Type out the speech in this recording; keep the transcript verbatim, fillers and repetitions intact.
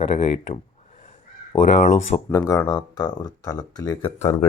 കരകയറ്റും. ഒരാളും സ്വപ്നം കാണാത്ത ഒരു തലത്തിലേക്ക് എത്താൻ.